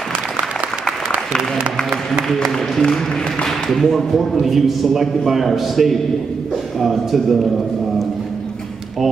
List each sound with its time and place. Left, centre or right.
1.1 s speech: centre
2.2 s a man's voice: centre